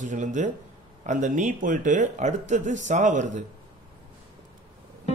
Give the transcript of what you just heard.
பொசிஷன்லேருந்து அந்த நீ போயிட்டு அடுத்தது சா வருது.